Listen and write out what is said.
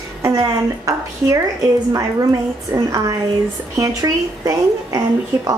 And then up here is my roommate's and I's pantry thing, and we keep all